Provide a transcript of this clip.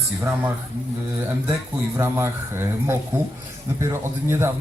W ramach MDK-u i w ramach MOK-u. Dopiero od niedawna.